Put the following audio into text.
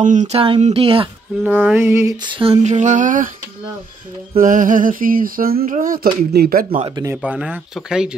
Long time, dear. Night, Sandra. Love you. Love you, Sandra. I thought your new bed might have been here by now. Took ages.